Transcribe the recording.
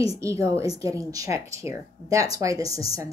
Ego is getting checked here. That's why this is sensitive.